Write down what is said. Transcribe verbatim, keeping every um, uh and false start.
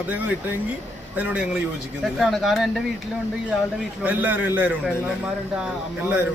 അദ്ദേഹം ഇട്ടെങ്കിൽ അതിനോട് ഞങ്ങൾ യോജിക്കുന്നില്ല. തെറ്റാണ്. കാരണം എന്റെ വീട്ടിലുണ്ട്, ഇയാളുടെ വീട്ടിലുണ്ട്, എല്ലാവരും എല്ലാവരും ഉണ്ട്. പെങ്ങന്മാരുണ്ട്, ആ അമ്മ. എല്ലാവരും.